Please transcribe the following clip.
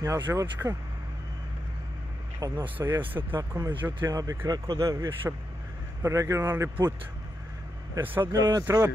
Knjaževačka, odnosno jeste tako, međutim ja bih rekao da je više regionalni put. E sad, Milane, treba